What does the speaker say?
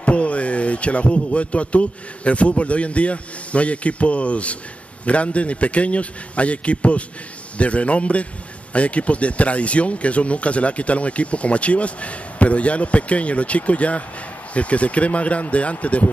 De Xelajú jugó de tú a tú. El fútbol de hoy en día no hay equipos grandes ni pequeños, hay equipos de renombre, hay equipos de tradición, que eso nunca se le va a quitar a un equipo como a Chivas, pero ya los pequeños, los chicos, ya el que se cree más grande antes de jugar.